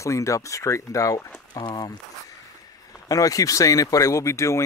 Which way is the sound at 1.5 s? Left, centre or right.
Left.